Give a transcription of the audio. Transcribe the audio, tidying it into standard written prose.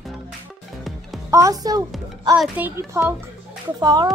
Also, thank you, Paul Cuffaro.